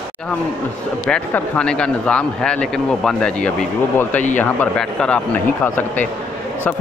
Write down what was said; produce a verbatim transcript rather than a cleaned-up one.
हम बैठकर खाने का निज़ाम है, लेकिन वो बंद है जी अभी भी। वो बोलते हैं जी यहाँ पर बैठकर आप नहीं खा सकते। सफ़र।